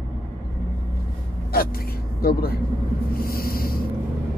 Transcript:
Eto ga, dobro je.